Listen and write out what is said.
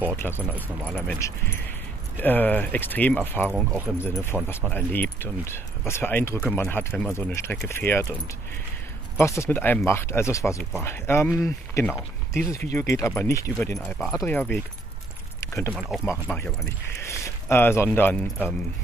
Sportler, sondern als normaler Mensch. Extrem Erfahrung auch im Sinne von, was man erlebt und was für Eindrücke man hat, wenn man so eine Strecke fährt und was das mit einem macht. Also es war super. Genau. Dieses Video geht aber nicht über den Alpe-Adria-Weg. Könnte man auch machen, mache ich aber nicht. Sondern